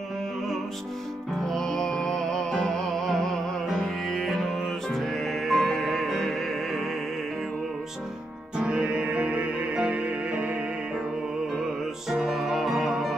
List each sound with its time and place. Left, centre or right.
1.4 s music: centre
8.5 s music: centre
12.1 s music: centre